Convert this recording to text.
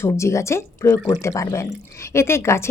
সবজি গাছে প্রয়োগ করতে পারবেন। এতে গাছে।